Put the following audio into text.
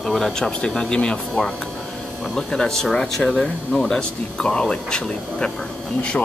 With that chopstick, now give me a fork. But look at that sriracha there. No, that's the garlic chili pepper. Let me show.